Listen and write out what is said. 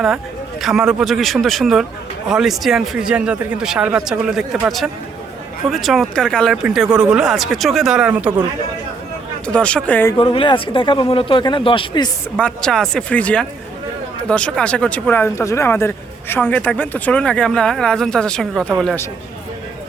খামার উপযোগী সুন্দর সুন্দর হলিস্টিয়ান ফ্রিজিয়ান জাতের কিন্তু ষাঁড় বাচ্চাগুলো দেখতে পাচ্ছেন। খুবই চমৎকার কালার প্রিন্টের গরুগুলো, আজকে চোখে ধরার মতো গরু। তো দর্শক, এই গরুগুলো আজকে দেখাবো। মূলত এখানে 10 পিস বাচ্চা আছে ফ্রিজিয়ান। তো দর্শক, আশা করছি পুরো আয়োজনটা জুড়ে আমাদের সঙ্গে থাকবেন। তো চলুন আগে আমরা রাজন চাচার সঙ্গে কথা বলে আসি।